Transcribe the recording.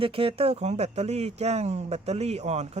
Indicator ของแบตเตอรี่แจ้งแบตเตอรี่อ่อนเขา